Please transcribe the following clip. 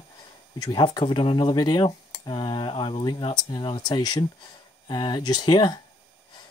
which we have covered on another video. I will link that in an annotation just here.